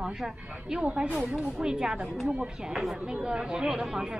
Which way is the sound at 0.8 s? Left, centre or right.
Right.